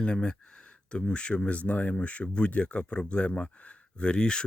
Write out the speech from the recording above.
Тому що ми знаємо, що будь-яка проблема вирішується.